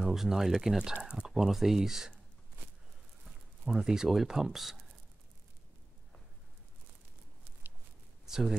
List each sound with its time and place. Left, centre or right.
0.0 s speech: centre
1.0 s a sound: centre
1.3 s speech: centre
3.6 s speech: centre
8.3 s speech: centre